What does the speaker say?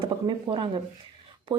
பக்கமே போகிறாங்க. போய்.